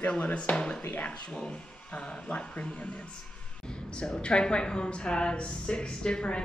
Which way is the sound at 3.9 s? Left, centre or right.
Left.